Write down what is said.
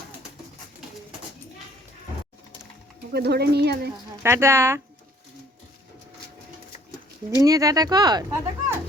ওকে ধরে নিয়ে যাবে। টাটা জিনিয়া, টাটা কর। টাটা কর।